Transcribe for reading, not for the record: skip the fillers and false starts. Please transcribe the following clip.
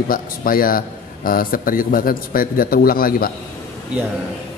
Pak, supaya setiap terjadi kebakaran supaya tidak terulang lagi, Pak. Iya.